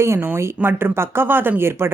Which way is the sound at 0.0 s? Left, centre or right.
Right.